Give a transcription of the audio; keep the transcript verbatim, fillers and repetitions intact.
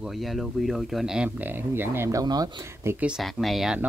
Gọi Zalo video cho anh em để hướng dẫn anh em đấu nối. Thì cái sạc này nó.